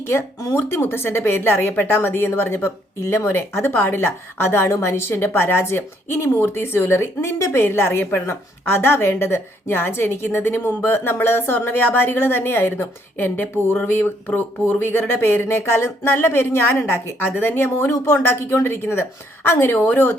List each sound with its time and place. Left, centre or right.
0.1 s a woman's voice: left